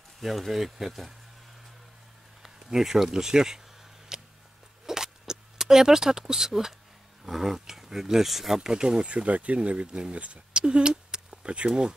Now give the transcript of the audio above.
Я уже их это... Ну, еще одну съешь. Я просто откусываю. Ага. Значит, а потом вот сюда кинь на видное место. Угу. Почему?